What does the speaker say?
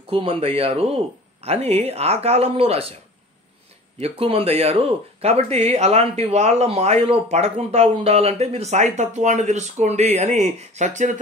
ఎక్కువ మంది అయ్యారు అని ఆ కాలంలో రాశారు. ఎక్కువ మంది అయ్యారు కాబట్టి అలాంటి వాళ్ళ మాయలో పడకుండా ఉండాలంటే మీరు సాయితత్వాన్ని తెలుసుకోండి అని సచ్చరిత్ర.